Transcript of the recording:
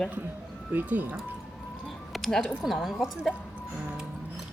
웨이팅인가? 근데 아직 오픈 안 한 것 같은데?